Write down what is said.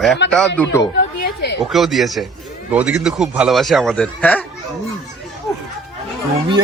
একটা দুটো ওকেও দিয়েছে। বৌদি কিন্তু খুব ভালোবাসে আমাদের। হ্যাঁ, তুমি।